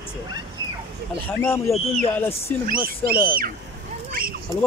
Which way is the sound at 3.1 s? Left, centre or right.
Right.